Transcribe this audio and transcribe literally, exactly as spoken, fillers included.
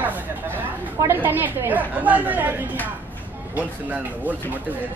குடல் தண்ணி எடுத்து வேணும். ஹோல்ஸ் இல்லை, அந்த ஹோல்ஸ் மட்டும்.